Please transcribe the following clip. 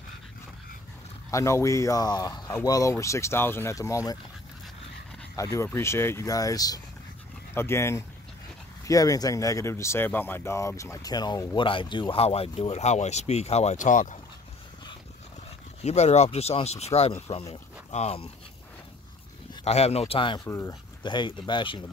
I know we are well over 6,000 at the moment. I do appreciate you guys. Again, if you have anything negative to say about my dogs, my kennel, what I do, how I do it, how I speak, how I talk, you're better off just unsubscribing from me. I have no time for the hate, the bashing, the